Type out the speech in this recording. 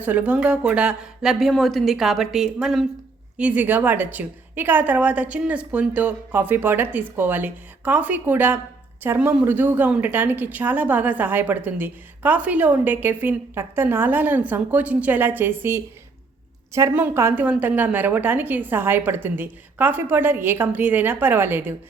సులభంగా కూడా లభ్యమవుతుంది కాబట్టి మనం ఈజీగా వాడచ్చు. ఇక ఆ తర్వాత చిన్న స్పూన్తో కాఫీ పౌడర్ తీసుకోవాలి. కాఫీ కూడా చర్మం మృదువుగా ఉండటానికి చాలా బాగా సహాయపడుతుంది. కాఫీలో ఉండే కెఫిన్ రక్తనాళాలను సంకోచించేలా చేసి చర్మం కాంతివంతంగా మెరవటానికి సహాయపడుతుంది. కాఫీ పౌడర్ ఏ కంపెనీదైనా పర్వాలేదు.